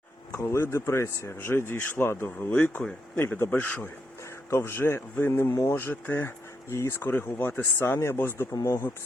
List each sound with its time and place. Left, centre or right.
0.3 s speech: left